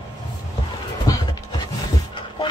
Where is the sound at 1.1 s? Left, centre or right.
Centre.